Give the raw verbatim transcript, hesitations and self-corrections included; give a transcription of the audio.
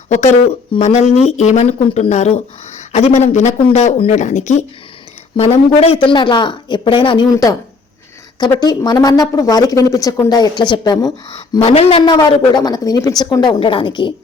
ఒకరు మనల్ని ఏమనుకుంటున్నారో అది మనం వినకుండా ఉండడానికి మనం కూడా ఇతరులను అలా ఎప్పుడైనా అని ఉంటాం. కాబట్టి మనం అన్నప్పుడు వారికి వినిపించకుండా ఎట్లా చెప్పామో, మనల్ని అన్నవారు కూడా మనకు వినిపించకుండా ఉండడానికి.